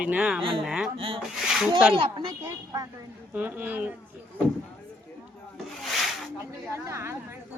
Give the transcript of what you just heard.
ஆமாண்ணே. சூத்தான். ம்.